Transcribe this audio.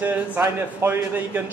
Seine feurigen.